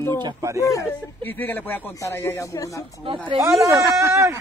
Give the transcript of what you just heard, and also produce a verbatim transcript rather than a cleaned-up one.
Muchas parejas. Y sí que le voy a contar ahí, llamo una, una... ¡Hola!